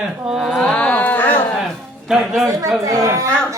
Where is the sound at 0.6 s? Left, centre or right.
Centre.